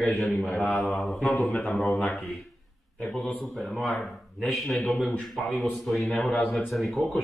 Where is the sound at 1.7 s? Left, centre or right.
Centre.